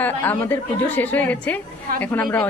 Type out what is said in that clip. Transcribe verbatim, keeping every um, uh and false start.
আমাদের পুজো শেষ হয়ে গেছে, এখন আমরা।